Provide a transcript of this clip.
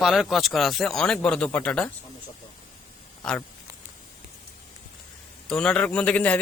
পালের কাজ করা আছে, অনেক বড় দোপাট্টাটা। আর তো ওনাটার মধ্যে কিন্তু হেভি।